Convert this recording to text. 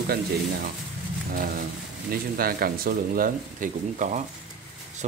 Các anh chị nào nếu chúng ta cần số lượng lớn thì cũng có. Số.